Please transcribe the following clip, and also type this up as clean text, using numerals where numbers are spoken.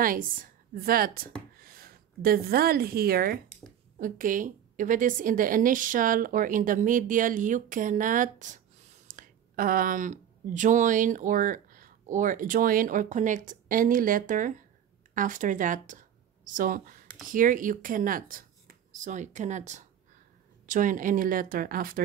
That the Dhaal here, okay, if it is in the initial or in the medial, you cannot join or connect any letter after that. So here you cannot. So you cannot join any letter after.